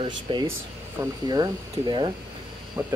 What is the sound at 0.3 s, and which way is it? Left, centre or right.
Speech, right.